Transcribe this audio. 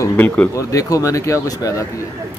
बिल्कुल। और देखो मैंने क्या कुछ पैदा किया।